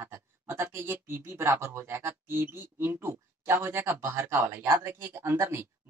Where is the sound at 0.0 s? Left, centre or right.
Right.